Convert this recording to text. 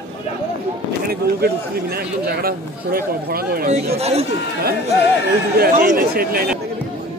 এখানে গরুকে ঢুকতে দিবি না, একদম জায়গাটা ভরা করে রাখবি। হ্যাঁ, ওই দূরে আছে, এই সেট লাইন।